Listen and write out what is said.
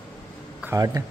खाट।